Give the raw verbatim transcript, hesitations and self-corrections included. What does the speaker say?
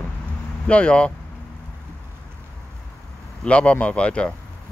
Ja, ja. Laber mal weiter.